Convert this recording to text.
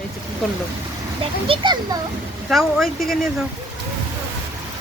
এই যে কি করলো? দেখুন কি করলো। যাও, ওই দিকে নিয়ে যাও।